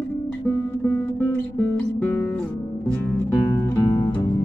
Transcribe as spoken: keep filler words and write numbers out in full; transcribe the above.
(no speech)